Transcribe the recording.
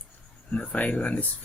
இந்த ஃபைல் வந்து.